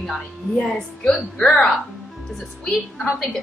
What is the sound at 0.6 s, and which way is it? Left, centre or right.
A woman's voice, centre.